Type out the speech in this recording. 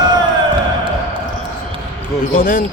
이거는.